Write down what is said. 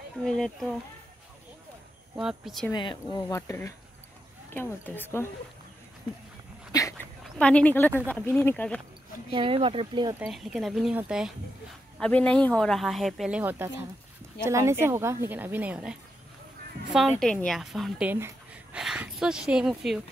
पहले तो वहाँ पीछे में वो वाटर, क्या बोलते हैं उसको, पानी निकल रहा था, अभी नहीं निकल रहा। यहाँ में भी वाटर प्ले होता है लेकिन अभी नहीं होता है, अभी नहीं हो रहा है, पहले होता था, चलाने से होगा लेकिन अभी नहीं हो रहा है। फाउंटेन या fountain, so shame of you.